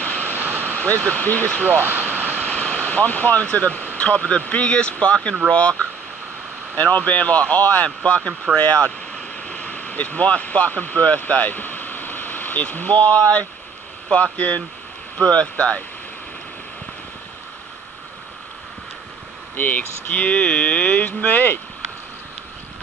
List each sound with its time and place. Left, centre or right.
0.0 s a sound: left
0.4 s a sound: right
1.0 s speech: left
1.7 s vehicle: right
2.4 s vehicle: left
3.4 s speech: left
8.0 s speech: centre
8.5 s speech: left
19.5 s speech: left